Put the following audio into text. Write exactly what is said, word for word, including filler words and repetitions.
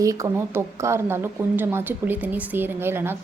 சேர்க்கணும். தொக்காக இருந்தாலும் கொஞ்சமாச்சும் புளி தண்ணி சேருங்க, இல்லைனா.